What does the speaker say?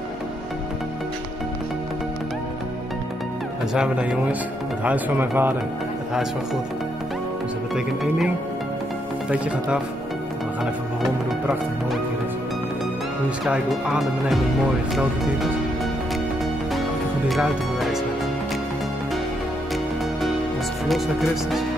Daar zijn we dan, jongens. Het huis van mijn vader, het huis van God. Dus dat betekent één ding. Het petje gaat af. We gaan even bewonderen hoe prachtig mooi het hier is. Moet je eens kijken hoe adembenemend mooi en groot het hier is. Prachtig hoe die ruiten bewerkt zijn. Onze verlosser Christus.